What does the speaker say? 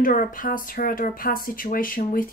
Or a past hurt or a past situation with